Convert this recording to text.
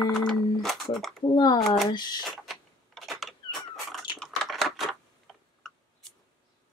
And for blush,